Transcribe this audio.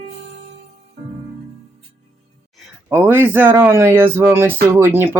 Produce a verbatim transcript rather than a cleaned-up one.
Ой, зарано я з вами сьогодні.